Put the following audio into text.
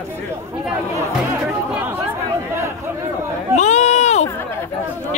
Move!